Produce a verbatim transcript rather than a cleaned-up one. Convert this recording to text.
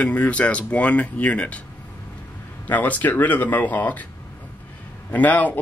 Moves as one unit. Now let's get rid of the Mohawk. And now